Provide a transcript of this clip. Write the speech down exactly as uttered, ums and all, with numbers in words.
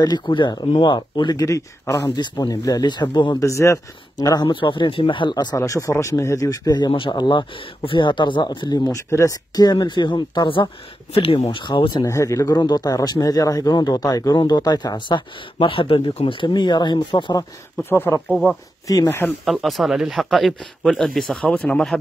Les couleurs ال noir وال gris راهم disponibles، اللي تحبوهم بزاف راهم متوفرين في محل الاصاله. شوفوا الرشمه هذه وش باهيه ما شاء الله، وفيها طرزه في les manches، presque كامل فيهم طرزه في les manches. خاوتنا هذه ال grande taille، الرشمه هذه راهي grande taille، grande taille تاع الصح. مرحبا بكم، الكمية راهي متوفرة متوفرة بقوة في محل الأصالة للحقائب والالبسه. خاوتنا مرحبا.